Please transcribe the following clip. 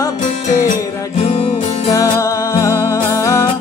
तेरा ढूंढा।